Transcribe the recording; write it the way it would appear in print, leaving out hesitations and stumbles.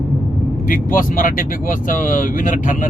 Big boss Marathi big बॉसचा winner ठरणार.